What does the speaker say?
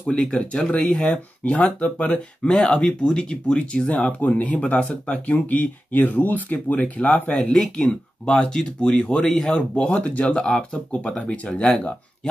को लेकर चल रही है। यहां पर मैं अभी पूरी की पूरी चीजें आपको नहीं बता सकता क्योंकि ये रूल्स के पूरे खिलाफ है, लेकिन बातचीत पूरी हो रही है और बहुत जल्द आप सबको पता भी चल जाएगा।